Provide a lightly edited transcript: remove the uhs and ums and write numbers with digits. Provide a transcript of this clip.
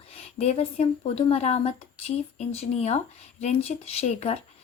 ദേവസ്വം പൊതുമരാമത്ത് chief engineer Ranjith Shekhar.